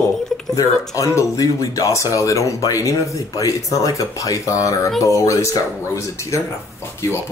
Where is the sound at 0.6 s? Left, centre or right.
Left.